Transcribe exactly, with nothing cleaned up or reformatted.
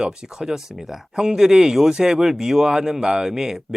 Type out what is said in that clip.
없이 커졌습니다. 형들이 요셉을 미워하는 마음이.